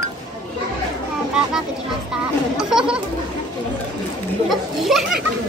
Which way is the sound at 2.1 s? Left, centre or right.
Centre.